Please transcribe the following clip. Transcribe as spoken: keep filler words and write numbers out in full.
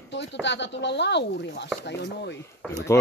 Tuittu taitaa tulla Laurilasta jo noin. Ja toi.